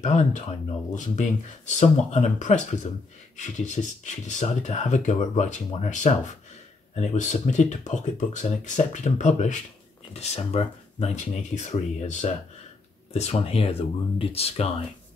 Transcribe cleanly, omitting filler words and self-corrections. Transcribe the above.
Ballantine novels and being somewhat unimpressed with them, she decided to have a go at writing one herself, and it was submitted to Pocket Books and accepted and published in December 1983 as this one here, The Wounded Sky.